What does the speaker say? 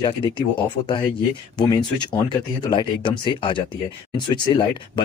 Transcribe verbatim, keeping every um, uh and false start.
जाके देखती है वो ऑफ होता है, ये वो main switch on करती है तो लाइट एकदम से आ जाती है। मेन स्विच से लाइट बंद।